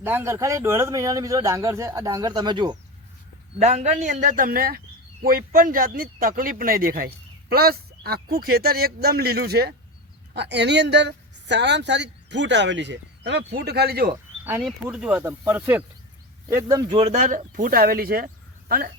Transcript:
ડાંગર ખાલી 1.5 જ મહિનાની મિત્રો ડાંગર છે. આ ડાંગર તમે જુઓ, ડાંગરની અંદર તમને કોઈ પણ જાતની તકલીફ નહીં દેખાય. પ્લસ આખું ખેતર એકદમ લીલું છે. એની અંદર સારામાં સારી ફૂટ આવેલી છે. તમે ફૂટ ખાલી જુઓ, આની ફૂટ જુઓ તમે, પરફેક્ટ એકદમ જોરદાર ફૂટ આવેલી છે. અને